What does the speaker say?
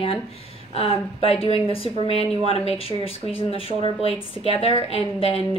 By doing the Superman, you want to make sure you're squeezing the shoulder blades together and then